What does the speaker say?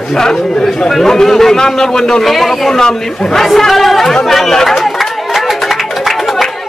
Ko namdal woni ɗon noon, kono fof namni.